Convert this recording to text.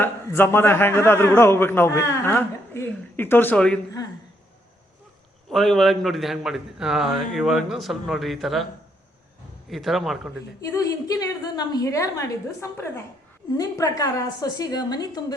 ಜಮಾನ ಹೆಂಗದ ಅದ್ರ ಕೂಡ ಹೋಗ್ಬೇಕು ನಾವು ಬಿ. ಹಿಂಗೆ. ಈಗ ತೋರಿಸಿ ಒಳಗಿನ. ಒಳಗೆ ಒಳಗೆ ನೋಡಿದ್ದೆ ಹೆಂಗೆ ಮಾಡಿದ್ದೆ. ಇವಾಗ ಸ್ವಲ್ಪ ನೋಡ್ರಿ, ಈ ಥರ ಮಾಡ್ಕೊಂಡಿದ್ದೆ. ಇದು ಹಿಂದಿನ ಹಿಡಿದು ನಮ್ಮ ಹಿರಿಯರು ಮಾಡಿದ್ದು ಸಂಪ್ರದಾಯ. ನಿಮ್ಮ ಪ್ರಕಾರ ಸೊಸಿಗ ಮನಿ ತುಂಬ.